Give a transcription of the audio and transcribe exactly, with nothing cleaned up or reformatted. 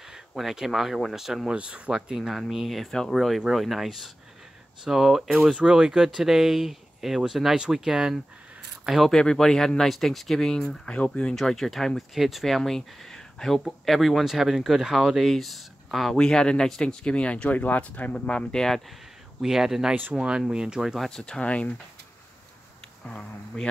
When I came out here, when the sun was reflecting on me, it felt really, really nice. So it was really good today. It was a nice weekend. I hope everybody had a nice Thanksgiving. I hope you enjoyed your time with kids, family. I hope everyone's having a good holidays. Uh, we had a nice Thanksgiving. I enjoyed lots of time with Mom and Dad. We had a nice one. We enjoyed lots of time. Um, we had